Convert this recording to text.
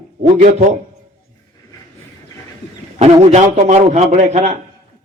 હું ગયો તો અને હું જાઉં તો મારું સાંભળે ખરા?